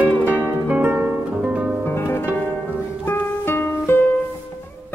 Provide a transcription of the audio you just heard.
(no speech)